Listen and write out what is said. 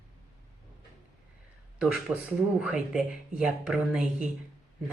Тож послухайте, як про неї.